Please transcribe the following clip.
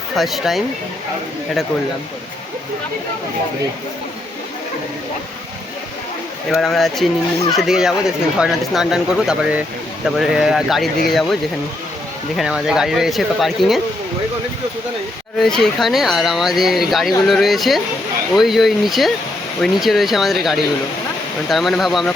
First time এটা করলাম। এবার আমরা যাচ্ছি নিচের দিকে যাবো, ঝর্ণাতে স্নান টান করবো, তারপরে তারপরে গাড়ির দিকে যাবো, যেখানে যেখানে আমাদের গাড়ি রয়েছে পার্কিংয়ে রয়েছে এখানে। আর আমাদের গাড়িগুলো রয়েছে ওই যে ওই নিচে রয়েছে আমাদের গাড়িগুলো। তার মানে ভাবো আমরা।